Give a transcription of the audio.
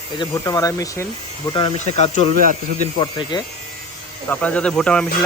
এই যে ভুট্টা মারাই মেশিন, ভুট্টা মারাই মেশিনে কাজ চলবে আর কিছুদিন পর থেকে। তো আপনারা যাদের ভুট্টা মারাই মেশিন।